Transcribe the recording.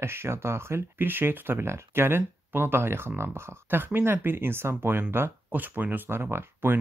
əşya daxil bir şeyi tuta bilər. Gəlin buna daha yaxından baxaq. Təxminən bir insan boyunda qoç buynuzları var.